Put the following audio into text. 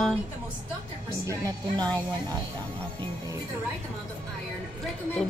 Hindi natunawan ata ang aking baby.